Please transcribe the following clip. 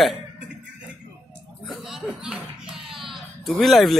तू भी लाइव।